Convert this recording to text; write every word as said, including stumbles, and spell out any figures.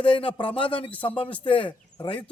ఏదైనా ప్రమాదానికి సంభవిస్తే రైతు.